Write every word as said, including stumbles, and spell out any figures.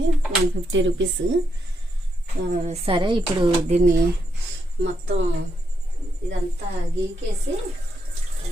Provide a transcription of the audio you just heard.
One fifty rupees. సరే, ఇప్పుడు దీన్ని మొత్తం ఇదంతా గీకేసి.